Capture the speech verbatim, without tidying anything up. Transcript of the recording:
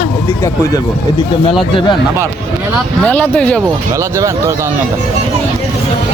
এদিকটা কই যাবো? এদিকটা মেলা যাবেন আবার? মেলাতে যাব। মেলা যাবেন তো জান না।